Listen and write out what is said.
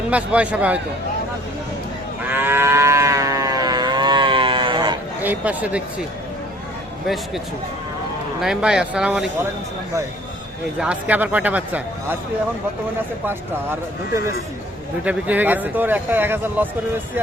3 মাস বয়স হবে হয়তো। এই পাশে দেখছি বেশ কিছু। নাইম ভাই, আসসালামু আলাইকুম। ওয়ালাইকুম সালাম ভাই। এই যে আজকে আবার কয়টা বাচ্চা? আজকে এখন বর্তমানে আছে 5টা, আর দুটো বেচছি। দুইটা বিক্রি হয়ে গেছে। তার ভিতর একটা 1000 লস করে বেচছি।